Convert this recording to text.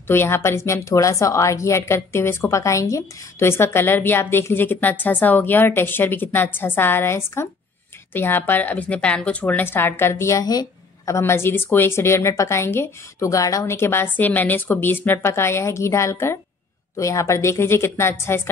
तो यहाँ पर इसमें हम थोड़ा सा और घी ऐड करते हुए इसको पकाएंगे। तो इसका कलर भी आप देख लीजिए कितना अच्छा सा हो गया और टेक्सचर भी कितना अच्छा सा आ रहा है इसका। तो यहाँ पर अब इसने पैन को छोड़ना स्टार्ट कर दिया है। अब हम मज़ीद इसको 1 से 1.5 मिनट पकाएंगे। तो गाढ़ा होने के बाद से मैंने इसको 20 मिनट पकाया है घी डालकर। तो यहाँ पर देख लीजिए कितना अच्छा इसका।